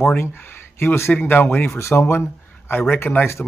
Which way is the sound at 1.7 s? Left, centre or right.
Left.